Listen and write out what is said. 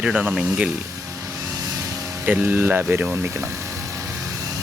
നേരിടണമെങ്കിൽ എല്ലാവരും ഒന്നിക്കണം.